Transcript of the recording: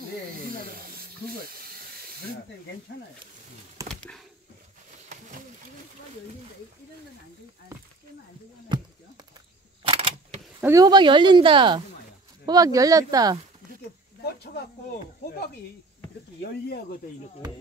예. 그걸 그렇기 때문에 괜찮아요. 이런 수박 열린다. 이런 건 안 떼면 안 되잖아요, 그죠? 여기 호박 열린다. 호박 열렸다. 이렇게 뻗쳐갖고 호박이 이렇게 열리하거든, 이렇게.